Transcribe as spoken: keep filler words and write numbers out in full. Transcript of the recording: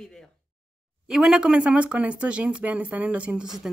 Y bueno, comenzamos con estos jeans, vean, están en doscientos setenta.